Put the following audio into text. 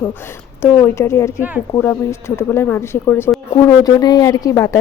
তো ওইটারই আর কি পুকুর আমি ছোটোবেলায় মানসিক করেছি, পুকুর ওজনেই আর কি।